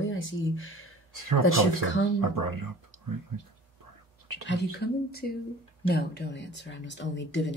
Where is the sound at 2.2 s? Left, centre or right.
Right.